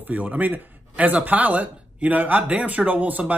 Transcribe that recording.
I mean, as a pilot, you know, I damn sure don't want somebody